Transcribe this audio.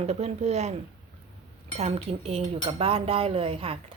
กับเพื่อนๆ ทำกินเองอยู่กับบ้านได้เลยค่ะ